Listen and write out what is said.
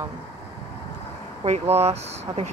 Weight loss. I think she